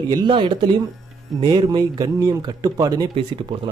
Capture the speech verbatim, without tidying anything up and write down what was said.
எல்லா இடத்துலையும் நேர்மை, கண்ணியம், கட்டுப்பாடுனே பேசிட்டு போறதுனால.